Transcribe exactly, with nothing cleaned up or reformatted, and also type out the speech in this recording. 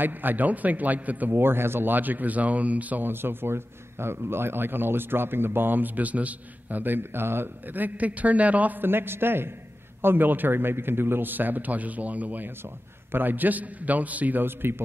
I, I don't think like that the war has a logic of its own, so on and so forth, uh, like, like on all this dropping the bombs business. Uh, they, uh, they, they turn that off the next day. Oh, the military maybe can do little sabotages along the way and so on. But I just don't see those people.